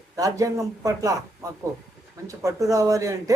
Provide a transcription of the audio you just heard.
రాజ్యాంగం పట్ల మాకు మంచి పట్టు రావాలి అంటే.